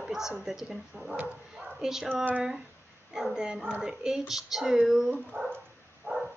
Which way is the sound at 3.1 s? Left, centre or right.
Centre.